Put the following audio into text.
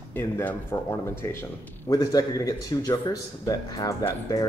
in them for ornamentation. With this deck, you're gonna get two jokers that have that bear.